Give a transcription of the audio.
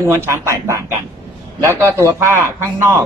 นวนชั้นแตกต่างกัน แล้วก็ตัวผ้าข้างนอก